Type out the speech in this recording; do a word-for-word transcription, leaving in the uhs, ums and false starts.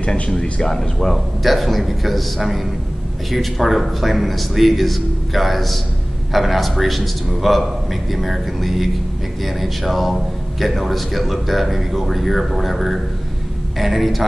Attention that he's gotten as well. Definitely, because I mean, a huge part of playing in this league is guys having aspirations to move up, make the American League, make the N H L, get noticed, get looked at, maybe go over to Europe or whatever. And anytime